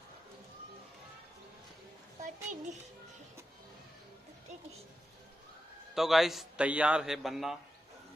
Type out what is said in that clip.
तो गाइस तैयार है बनना।